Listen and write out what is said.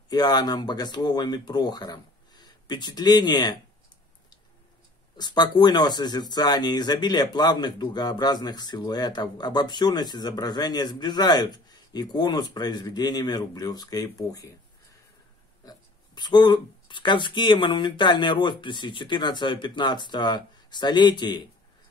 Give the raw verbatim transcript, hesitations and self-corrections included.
Иоанном Богословом и Прохором. Впечатление спокойного созерцания, изобилие плавных дугообразных силуэтов, обобщенность изображения сближают икону с произведениями рублевской эпохи. Псковские монументальные росписи четырнадцатого-пятнадцатого столетий.